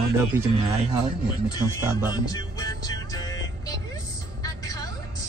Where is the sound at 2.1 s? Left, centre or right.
Centre.